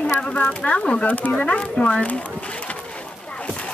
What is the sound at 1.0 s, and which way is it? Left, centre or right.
Speech, left.